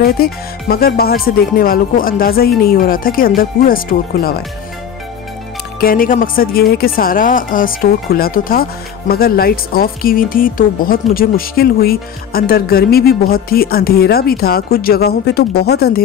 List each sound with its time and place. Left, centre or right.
0.0 s a woman's voice: left
5.8 s a woman's voice: left